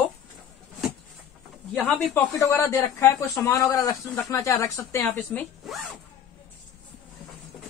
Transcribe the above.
यहाँ भी पॉकेट वगैरह दे रखा है, कोई सामान वगैरह रखना चाहे रख सकते हैं आप इसमें।